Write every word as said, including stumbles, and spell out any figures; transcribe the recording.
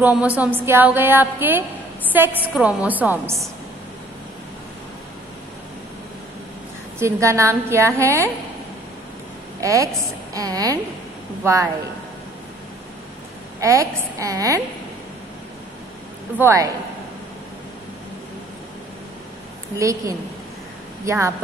Chromosomes क्या हो गए आपके? सेक्स क्रोमोसोम्स, जिनका नाम क्या है? X and Y, X and Y. लेकिन यहाँ।